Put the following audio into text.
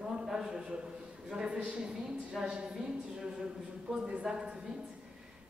Là, je réfléchis vite, j'agis vite, je pose des actes vite.